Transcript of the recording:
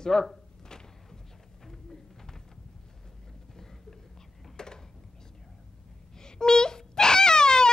Sir. Mysterio!